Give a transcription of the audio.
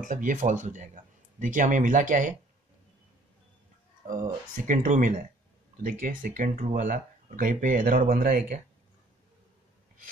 मतलब ये फॉल्स हो जाएगा। देखिए हमें मिला क्या है, सेकंड ट्रू मिला है। तो देखिए सेकंड ट्रू वाला, और कहीं पे इधर और बन रहा है क्या?